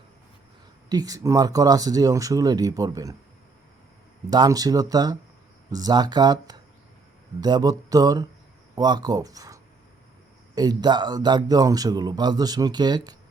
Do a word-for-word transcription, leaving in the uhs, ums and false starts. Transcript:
Tick mark করা আছে যে অংশগুলো, এটি পড়বেন। দানশীলতা, জাকাত, দেবোত্তর, ওয়াকফ, এই দাগ দেওয়া অংশগুলো পাঁচ দশমিক এক।